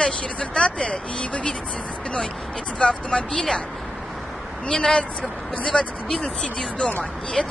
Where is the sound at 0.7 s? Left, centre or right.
Left.